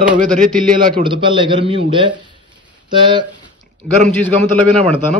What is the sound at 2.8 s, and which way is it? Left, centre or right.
Speech, centre.